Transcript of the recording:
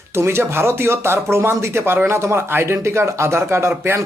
তুমি যে ভারতীয় তার প্রমাণ দিতে পারবে না তোমার আইডেন্টি কার্ড, আধার কার্ড আর প্যান।